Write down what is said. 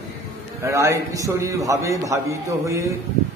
রায়কিশোরীর ভাবে ভাবিত হয়ে।